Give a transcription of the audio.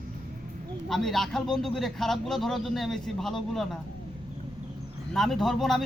আমি রাখাল বন্ধু করে খারাপগুলো ধরার জন্য এনেছি, ভালোগুলো না। না আমি ধরবো না, আমি।